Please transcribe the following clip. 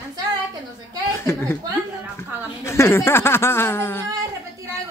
Cansada, que no sé qué, que no sé cuándo. Y él venía a repetir algo.